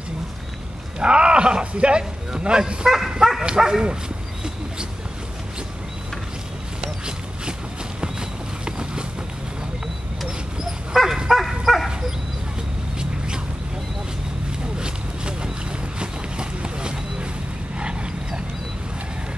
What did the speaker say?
Ah, see that? Nice. That's what I want.